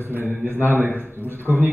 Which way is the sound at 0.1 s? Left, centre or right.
Right.